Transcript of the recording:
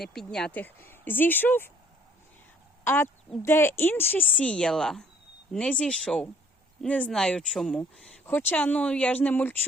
Піднятих зійшов, а де інше сіяла, не зійшов. Не знаю чому. Хоча, ну, я ж не мульчу.